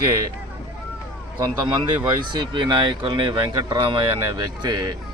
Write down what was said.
కొంతమంది వైసీపీ నాయకుల్ని వెంకట్రామయ్య అనే వ్యక్తి